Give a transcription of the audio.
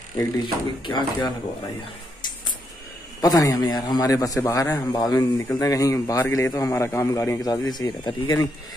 एक डिश क्या क्या लगवा रहा है यार, पता नहीं हमें यार, हमारे बस से बाहर है। हम बाद में निकलते हैं कहीं बाहर के लिए, तो हमारा काम गाड़ियों के साथ ही सही रहता है, ठीक है नहीं।